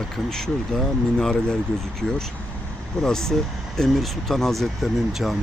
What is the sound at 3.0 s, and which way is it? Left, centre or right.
Speech, centre.